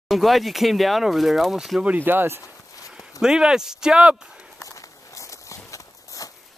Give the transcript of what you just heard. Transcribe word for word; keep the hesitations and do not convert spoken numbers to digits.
I'm glad you came down over there. Almost nobody does. Levis, jump!